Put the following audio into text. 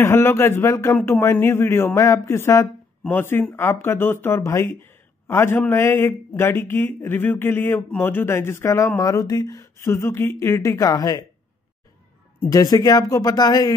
Hello guys, welcome to my new video. मैं आपके साथ मोहसिन, आपका दोस्त और भाई। आज हम नए एक गाड़ी की रिव्यू के लिए मौजूद हैं जिसका नाम मारुति सुजुकी इर्टिगा है। जैसे कि आपको पता है,